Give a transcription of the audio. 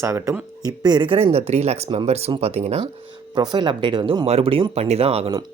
ஆகட்டும், இப்போ இருக்கிற இந்த 3 lakhs மெம்பர்ஸும் பார்த்தீங்கன்னா ப்ரொஃபைல் அப்டேட் வந்து மறுபடியும் பண்ணி தான் ஆகணும்.